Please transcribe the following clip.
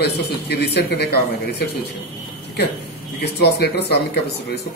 Register switch, ये reset करने का काम आएगा, रीसेट स्विच है, ठीक है। ये crystal oscillator, ceramic capacitor, इसको।